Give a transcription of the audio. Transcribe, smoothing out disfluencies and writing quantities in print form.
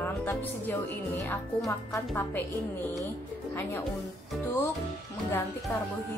Tapi sejauh ini aku makan tape ini hanya untuk mengganti karbohidrat.